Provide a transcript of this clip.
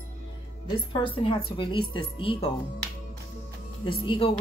This person had to release this ego. This ego.